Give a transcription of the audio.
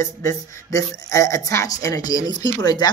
this attached energy. And these people are definitely